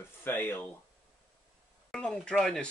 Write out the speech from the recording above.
Fail. Prolonged dryness.